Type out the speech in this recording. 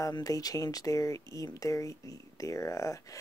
They changed their